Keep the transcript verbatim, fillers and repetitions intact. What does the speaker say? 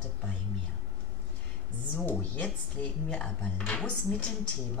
Bei mir. So, jetzt legen wir aber los mit dem Thema.